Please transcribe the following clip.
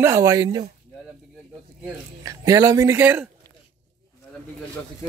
Naawayin nyo. Nilalambing lang daw si Kir. Nilalambing ni Ker? Nilalambing lang daw si Kir.